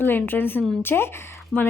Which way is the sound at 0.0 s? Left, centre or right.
Left.